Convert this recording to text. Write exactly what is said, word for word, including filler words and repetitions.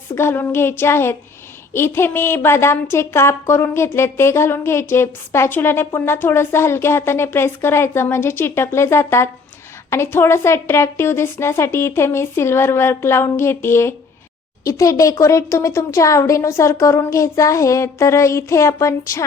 घालून घ्यायचे आहेत. इथे मी बदामचे काप करून घेतले, ते घालून घ्यायचे. स्पॅच्युलाने पुन्हा थोडंसं हलक्या हाताने प्रेस करायचं, म्हणजे चिटकले जातात. आणि थोडंसं अट्रॅक्टिव्ह दिसण्यासाठी इथे मी सिल्वर वर्क लावून घेते. इथे डेकोरेट तुम्ही तुमच्या आवडीनुसार करून घ्यायचं आहे. तर इथे आपण छान.